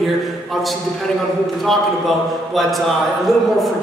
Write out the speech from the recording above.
Here, obviously depending on who we're talking about, but a little more forgiving.